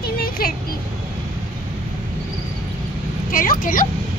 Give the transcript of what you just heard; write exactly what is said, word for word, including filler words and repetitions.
नहीं खेलती। खेलो खेलो।